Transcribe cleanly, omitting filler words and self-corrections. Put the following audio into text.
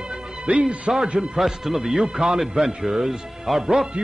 These Sergeant Preston of the Yukon Adventures are brought to you.